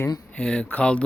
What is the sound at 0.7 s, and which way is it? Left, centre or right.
Speech, left.